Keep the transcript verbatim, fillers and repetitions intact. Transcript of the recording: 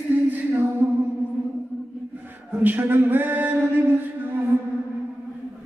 Distinzione, non c'è nemmeno l'illusione.